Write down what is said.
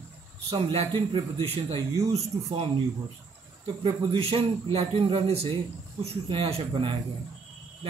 Some Latin prepositions are used to form new words. तो preposition Latin रहने से कुछ कुछ नया शब्द बनाया गया है।